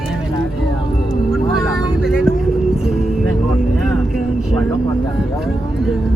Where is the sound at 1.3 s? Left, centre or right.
Centre.